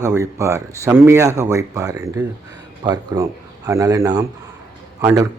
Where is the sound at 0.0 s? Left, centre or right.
Centre.